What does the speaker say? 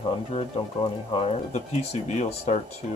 Don't go any higher. The PCB will start to